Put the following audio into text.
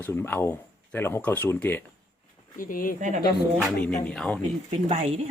0เอาใส่ละ690เจ นี่ดี ใส่ละแม่หมู เอานี่นี่นี่เอานี่ เป็นใบดิ